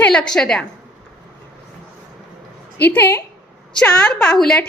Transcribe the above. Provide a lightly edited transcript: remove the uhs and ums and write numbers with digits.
लक्ष द्या, इथे चार बाहुल्या.